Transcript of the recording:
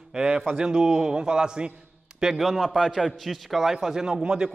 Fazendo, vamos falar assim, pegando uma parte artística lá e fazendo alguma decoração.